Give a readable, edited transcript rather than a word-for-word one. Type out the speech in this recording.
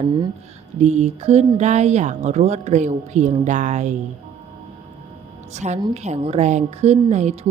นดีขึ้นได้อย่างรวดเร็วเพียงใด ฉันแข็งแรงขึ้นในท